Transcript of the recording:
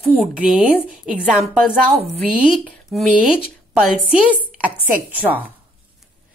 Food grains. Examples are wheat, maize, pulses, etc.